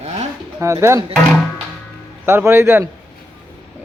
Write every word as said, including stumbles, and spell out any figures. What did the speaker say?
হ্যাঁ দেন, তারপরেই দেন।